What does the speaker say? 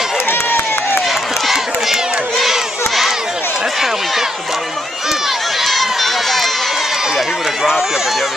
That's how we catch the ball in my Yeah, he would have dropped it, but the other.